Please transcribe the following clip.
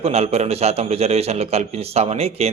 42% రిజర్వేషన్లు కల్పిస్తామని.